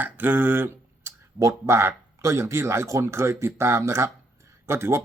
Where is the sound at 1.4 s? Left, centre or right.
Right.